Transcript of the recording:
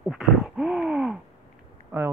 Oh, alors.